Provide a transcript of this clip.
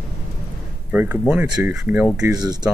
Very good morning to you from the Old Geezers.